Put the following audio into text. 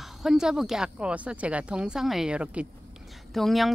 혼자 보기 아까워서 제가 동상을 이렇게 동영.